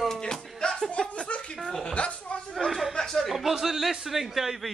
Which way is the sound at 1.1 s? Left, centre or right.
Left.